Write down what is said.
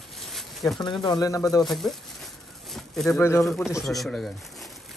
ক্যাপশনে কিন্তু online number দেওয়া থাকবে। এটার প্রাইস হবে 2500 টাকা।